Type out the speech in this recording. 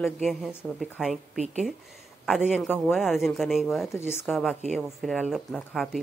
लग गए हैं, सब अभी खाएं पी के। आधे जन का हुआ है, आधे जन का नहीं हुआ है, तो जिसका बाकी है वो फिलहाल अपना खा पी।